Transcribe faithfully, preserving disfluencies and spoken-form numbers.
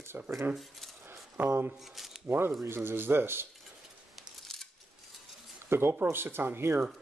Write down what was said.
Separate here. Um, one of the reasons is this. The GoPro sits on here.